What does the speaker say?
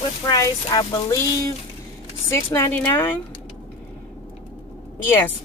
Price, I believe, $6.99. Yes,